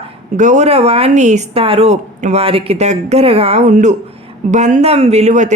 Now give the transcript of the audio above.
గౌరవాన్ని ఇస్తారో వారికి దగ్గరగా ఉండు. బంధం విలువ.